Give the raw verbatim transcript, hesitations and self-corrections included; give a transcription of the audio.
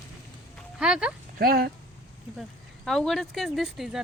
हा का? हा. बरं. अवघडच केस दिसते जरा.